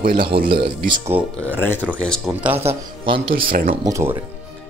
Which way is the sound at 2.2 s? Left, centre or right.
Centre.